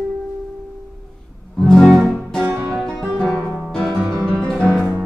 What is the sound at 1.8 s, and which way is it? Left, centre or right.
Music, centre.